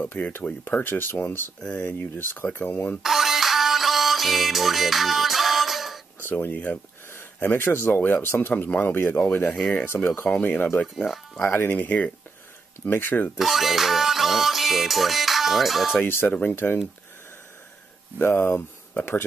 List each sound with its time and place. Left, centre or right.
0.0 s speech: left
1.6 s speech: centre
2.1 s speech: left
3.0 s music: centre
6.4 s speech: left
11.4 s speech: left
13.4 s music: centre
15.9 s speech: left
18.2 s speech: left